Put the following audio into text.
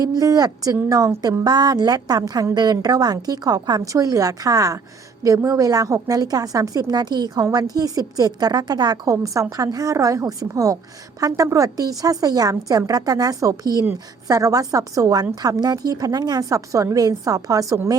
ลิ่มเลือดจึงนองเต็มบ้านและตามทางเดินระหว่างที่ขอความช่วยเหลือค่ะ โดยเมื่อเวลา 6:30 นาทีของวันที่ 17 กรกฎาคม 2566 พันตำรวจตรีชาติสยามแจ่มรัตนโสภิน สารวัตรสอบสวนทำหน้าที่พนักงานสอบสวนเวรสภ.สูงเม